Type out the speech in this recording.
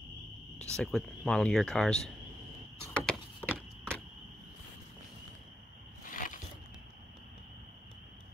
Just like with model year cars.